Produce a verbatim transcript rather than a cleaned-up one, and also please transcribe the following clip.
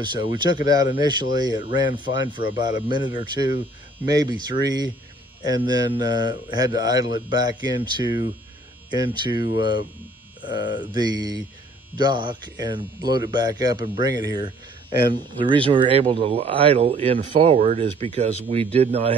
So we took it out initially. It ran fine for about a minute or two, maybe three, and then uh, had to idle it back into, into uh, uh, the dock and load it back up and bring it here. And the reason we were able to idle in forward is because we did not